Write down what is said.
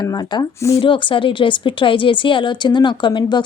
అనమాట. మీరు ఒకసారి ఈ రెసిపీ ట్రై చేసి ఎలా వచ్చిందో నాకు కామెంట్ బాక్స్.